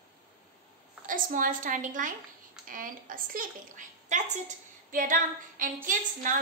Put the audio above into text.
A small standing line and a sleeping line. That's it. We are done. And kids, now